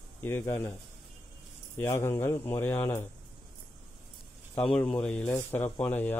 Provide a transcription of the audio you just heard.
இதுக்கான யாகங்கள் முறையான தமிழ் முறையில் சிறப்பான.